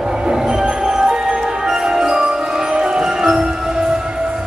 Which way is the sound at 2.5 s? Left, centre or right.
Centre.